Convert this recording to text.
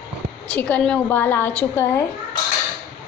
Chicken में उबाल आ चुका है।